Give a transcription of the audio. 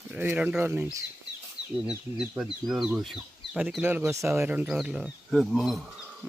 ఈ 2 రోజుల నుంచి? 8, 10 కిలోలు కోసాం. 10 కిలోలు కోసావా ఈ 2 రోజులు? అమ్మో.